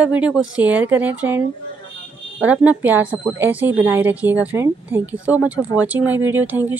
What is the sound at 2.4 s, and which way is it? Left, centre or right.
Speech, centre.